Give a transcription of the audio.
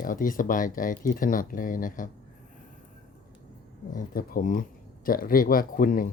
เอาที่สบายใจที่ถนัดเลยนะครับ แต่ผมจะเรียกว่าคูณหนึ่ง